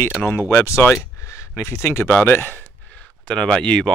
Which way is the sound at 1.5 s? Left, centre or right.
Left.